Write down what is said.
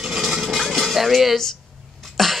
There he is.